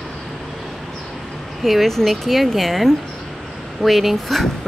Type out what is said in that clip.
Here is Nikki again, waiting for